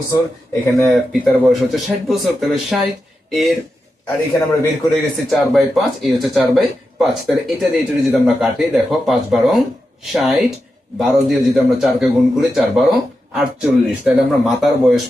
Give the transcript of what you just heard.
বছর, এখানে পিতার বয়স হচ্ছে 60 বছর, তাহলে 60 এর, আর এখানে আমরা বের করে গেছি 4/5, এই হচ্ছে 4/5। তাহলে এটা দিয়ে এটা যদি আমরা কাটি, দেখো 5 12 60, 12 দিয়ে যদি আমরা 4কে গুণ করি 4 12 48, তাহলে আমরা মাতার বয়স।